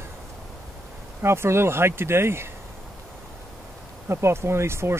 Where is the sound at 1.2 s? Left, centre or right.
Right.